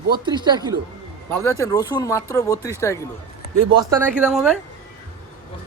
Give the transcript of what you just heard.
32 টাকা কিলো। ভাবতে পারছেন, রসুন মাত্র 32 টাকা কিলো। এই বস্তা নেয় কি দাম হবে?